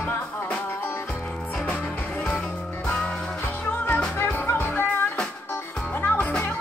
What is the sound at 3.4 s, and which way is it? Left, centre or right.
Music, left.